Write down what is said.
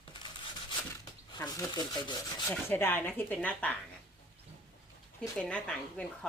ทำให้เป็นประโยชน์นะแต่เสียดายนะที่เป็นหน้าต่างอะ ที่เป็นหน้าต่างที่เป็นข